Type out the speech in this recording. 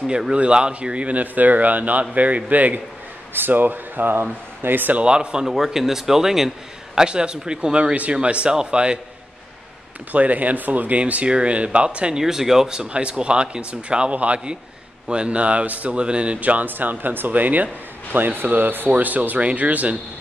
Can get really loud here, even if they're not very big. So, like I said, a lot of fun to work in this building, and I actually have some pretty cool memories here myself. I played a handful of games here about 10 years ago, some high school hockey and some travel hockey, when I was still living in Johnstown, Pennsylvania, playing for the Forest Hills Rangers, and